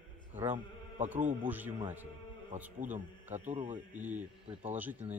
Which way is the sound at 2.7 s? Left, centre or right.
Right.